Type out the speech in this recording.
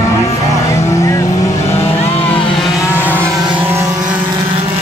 By far.